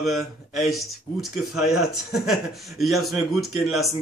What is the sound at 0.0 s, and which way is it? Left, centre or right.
Speech, centre.